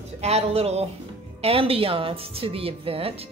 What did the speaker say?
To add a little ambiance to the event.